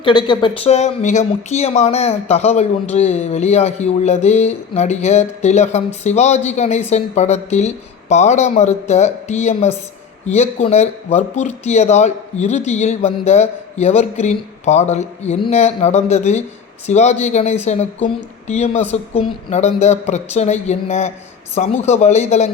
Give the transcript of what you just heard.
கிடைக்கப்பெற்ற மிக முக்கியமான தகவல் ஒன்று வெளியாகியுள்ளது. நடிகர் திலகம் சிவாஜி கணேசன் படத்தில் பாட மறுத்த டிஎம்எஸ், இயக்குனர் வற்புறுத்தியதால் இறுதியில் வந்த எவர்கிரீன் பாடல். என்ன நடந்தது? சிவாஜி கணேசனுக்கும் டிஎம்எஸ்ஸுக்கும் நடந்த பிரச்சனை என்ன? சமூக வலைதள.